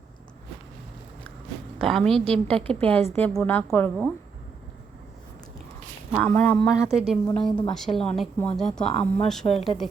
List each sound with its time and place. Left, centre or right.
1.8 s a woman's voice: centre
6.1 s speech: centre
6.9 s a woman's voice: centre
8.8 s speech: left
9.2 s a woman's voice: centre